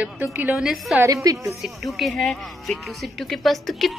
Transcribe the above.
अब तो खिलौने सारे बिट्टू सिट्टू के हैं। बिट्टू सिट्टू के पास तो कितने।